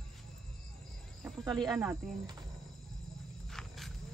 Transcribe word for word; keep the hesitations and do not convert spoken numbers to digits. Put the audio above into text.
Tapos talian natin.